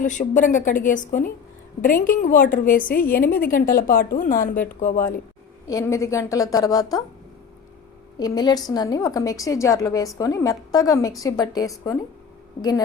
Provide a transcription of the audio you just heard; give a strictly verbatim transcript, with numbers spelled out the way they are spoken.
శుభ్రంగా కడిగేసుకొని drinking water వేసి ఎనిమిది గంటల పాటు నానబెట్టుకోవాలి. ఎనిమిది గంటల తర్వాత ఈ మిల్లెట్స్ అన్ని ఒక మిక్సీ జార్లో వేసుకొని మెత్తగా మిక్సీ పట్టేసుకొని గిన్నె.